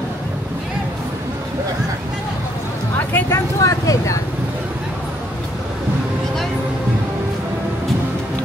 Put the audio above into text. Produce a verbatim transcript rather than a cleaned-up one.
აქედან თუ აქედან?